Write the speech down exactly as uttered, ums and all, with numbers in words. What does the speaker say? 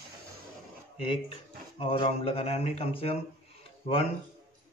एक और राउंड लगाना है हमने, कम से कम वन।